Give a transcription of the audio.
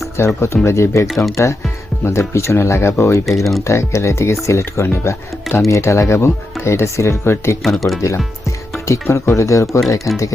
যাওয়ার পর তোমরা যে ব্যাকগ্রাউন্ডটা তোমাদের পিছনে লাগাবো ওই ব্যাকগ্রাউন্ডটা গ্যালারি থেকে সিলেক্ট করে নেবা। তো আমি এটা লাগাবো, তাই এটা সিলেক্ট করে টিকমার্ক করে দিলাম। টিকমার্ক করে দেওয়ার পর এখান থেকে